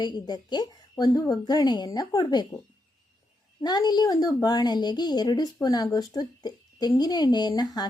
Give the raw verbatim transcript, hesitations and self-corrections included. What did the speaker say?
ಇದಕ್ಕೆ ಒಂದು ಒಗ್ಗರಣೆಯನ್ನು ಕೊಡಬೇಕು. ನಾನಿಲ್ಲಿ ಒಂದು ಬಾಣಲೆಗೆ ಎರಡು ಸ್ಪೂನ್ ಆಗುವಷ್ಟು ತೆಂಗಿನ ಎಣ್ಣೆಯನ್ನು ಹಾಕಿ.